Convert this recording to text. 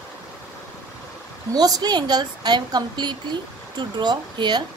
Mostly angles I have completely to draw here.